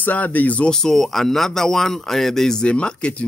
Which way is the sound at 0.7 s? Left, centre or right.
Centre.